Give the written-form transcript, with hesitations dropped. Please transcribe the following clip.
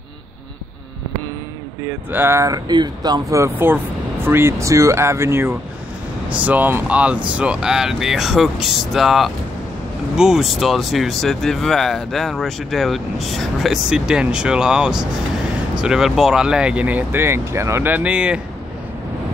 Det är utanför 432 Avenue som alltså är det högsta bostadshuset i världen, residential house. Så det är väl bara lägenheter egentligen och den är.